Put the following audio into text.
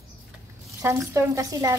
Sandstorm kasi lagi.